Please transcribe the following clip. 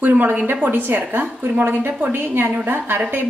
കുരുമുളകിന്റെ പൊടി ചേർക്കാം. കുരുമുളകിന്റെ പൊടി ഞാനിവിടെ അര ടേബിൾ